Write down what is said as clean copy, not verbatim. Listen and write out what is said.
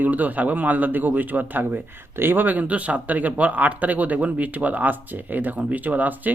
এগুলোতেও থাকবে, মালদার দিকেও বৃষ্টিপাত থাকবে। তো এইভাবে কিন্তু 7 তারিখের পর 8 তারিখেও দেখবেন বৃষ্টিপাত আসছে। এই দেখুন বৃষ্টিপাত আসছে।